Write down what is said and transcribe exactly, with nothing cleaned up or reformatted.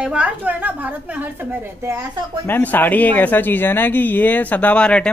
त्योहार जो है ना भारत में हर समय रहते हैं, ऐसा कोई नहीं है कि भाई मैम साड़ी एक ऐसा दिवाली है। चीज़ है ना कि ये सदाबहार आइटम।